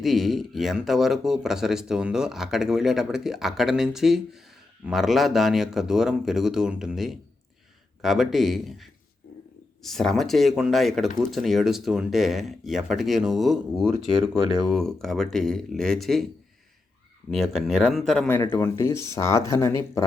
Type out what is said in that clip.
ఇది ఎంతవరకు ప్రసరిస్తూ ఉందో అక్కడికి వెళ్ళేటప్పటికి అక్కడి నుంచి మరలా దాని యొక్క దూరం పెరుగుతూ ఉంటుంది. కాబట్టి శ్రమ చేయకుండా ఇక్కడ కూర్చుని ఏడుస్తూ ఉంటే ఎప్పటికీ నువ్వు ఊరు చేరుకోలేవు. కాబట్టి లేచి నీ యొక్క నిరంతరమైనటువంటి సాధనని.